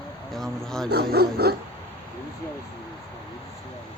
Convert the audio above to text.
Yağmur hala yağıyor.